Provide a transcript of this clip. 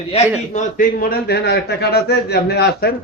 একই same model. দেখেন আরেকটা খাট আছে যে আপনি আসছেন।